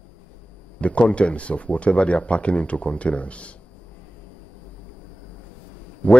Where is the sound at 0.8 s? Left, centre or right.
Left.